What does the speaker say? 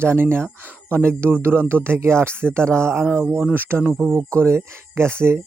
জানি না। অনেক দূর দূরান্ত থেকে আসছে তারা, অনুষ্ঠান উপভোগ করে গেছে।